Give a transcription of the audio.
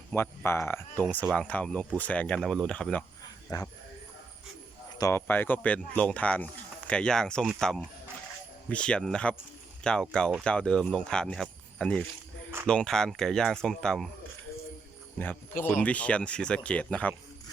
วัดป่าตรงสว่างธรรมหลวงปู่แสงยันนวโรนะครับพี่น้องนะครับ ต่อไปก็เป็นโรงทานไก่ย่างส้มตำ วิเชียนนะครับ เจ้าเก่าเจ้าเดิมโรงทานนี่ครับ อันนี้ โรงทานไก่ย่างส้มตำ นะครับคุณวิเชียนศรีสะเกตนะครับ